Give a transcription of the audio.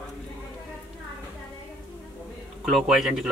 Clockwise, anti.